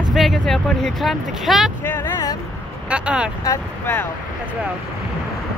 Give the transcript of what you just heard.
Vegas Airport, here comes the KLM as well.